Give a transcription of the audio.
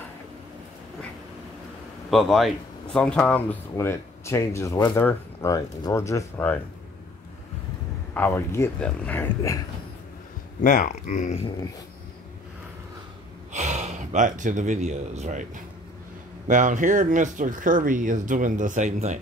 But like sometimes when it changes weather, right, in Georgia, right, I would get them. Right? Now, back to the videos, right? Now here Mr. Kirby is doing the same thing.